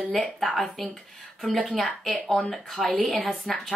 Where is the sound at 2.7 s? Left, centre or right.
Centre.